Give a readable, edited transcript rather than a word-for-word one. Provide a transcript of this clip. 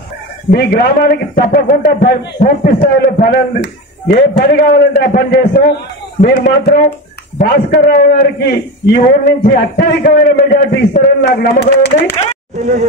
మీ గ్రామానికి తప్పకుండా పూర్తి స్థాయిలో పని, ఏ పని కావాలంటే ఆ పని చేస్తాం. మీరు మాత్రం భాస్కర్ రావు గారికి ఈ ఊరు నుంచి అత్యధికమైన మెజార్టీ ఇస్తారని నాకు నమ్మకం ఉంది.